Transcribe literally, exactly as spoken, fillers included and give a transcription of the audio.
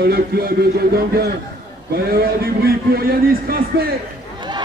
Le club de Danguin. Va y avoir du bruit pour Yanis Raspet.